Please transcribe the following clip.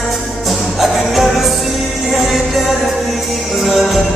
I could never see any dead.